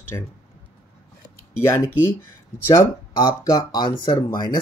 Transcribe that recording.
10, यानी कि जब आपका आंसर